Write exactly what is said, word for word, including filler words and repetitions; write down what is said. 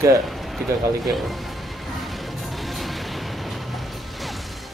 Tiga, tiga kali K O.